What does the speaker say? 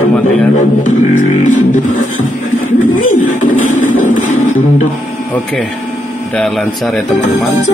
Teman lihat. Oke, udah lancar ya teman-teman.